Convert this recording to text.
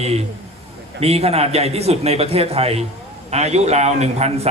มีขนาดใหญ่ที่สุดในประเทศไทย อายุราว